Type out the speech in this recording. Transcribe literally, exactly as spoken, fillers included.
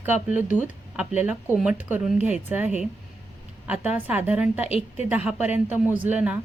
आपलं दूध आपल्याला कोमट करून घ्यायचं आहे. आता साधारणतः एक ते दहापर्यंत मोजलं ना.